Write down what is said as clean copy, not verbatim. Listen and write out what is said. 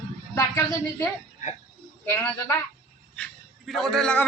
Doctor নিতে কেন দাদা। টিভিটা কোথায় লাগাবে?